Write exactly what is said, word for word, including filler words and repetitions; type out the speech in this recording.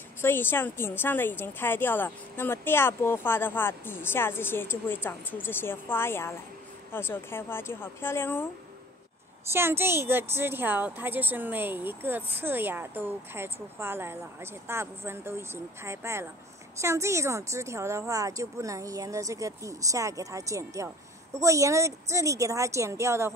所以像顶上的已经开掉了，那么第二波花的话，底下这些就会长出这些花芽来，到时候开花就好漂亮哦。像这一个枝条，它就是每一个侧芽都开出花来了，而且大部分都已经开败了。像这种枝条的话，就不能沿着这个底下给它剪掉，如果沿着这里给它剪掉的话，